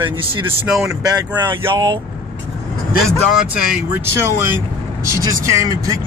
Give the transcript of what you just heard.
And you see the snow in the background, y'all. There's Dante. We're chilling. She just came and picked